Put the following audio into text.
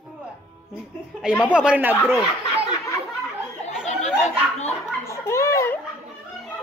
Aya, mapua bado ina grow.